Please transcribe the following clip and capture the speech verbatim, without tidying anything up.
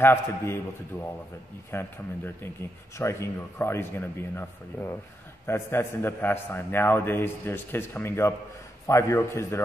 Have to be able to do all of it. You can't come in there thinking striking or karate is going to be enough for you. Yeah. That's that's in the past time. Nowadays, there's kids coming up, five-year-old kids that are.